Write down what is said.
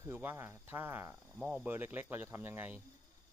คือว่าถ้าหม้อเบอร์เล็ก ๆ เราจะทำยังไง